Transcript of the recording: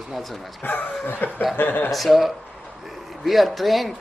Not so nice. So we are trained.